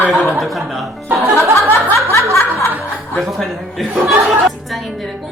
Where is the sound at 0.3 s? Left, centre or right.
Centre.